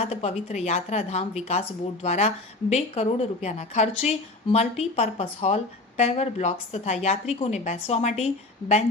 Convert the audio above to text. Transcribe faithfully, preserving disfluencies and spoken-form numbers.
પવિત્ર યાત્રાધામ વિકાસ બોર્ડ દ્વારા બે કરોડ રૂપિયાના ખર્ચે multipurpose hall, paver blocks તથા યાત્રિકોને બેસવા માટે બેન્ચ.